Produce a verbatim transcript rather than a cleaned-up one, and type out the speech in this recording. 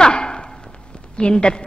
இந்த.